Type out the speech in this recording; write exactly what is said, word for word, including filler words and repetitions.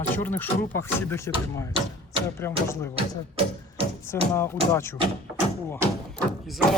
На чорних шурупах всі дахи тримаються. Це прям важливо. Це, це на удачу. О, і зараз.